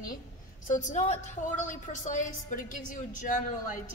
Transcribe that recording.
So it's not totally precise, but it gives you a general idea.